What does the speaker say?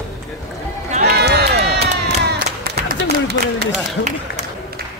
깜짝 놀랄 뻔했는데 지금.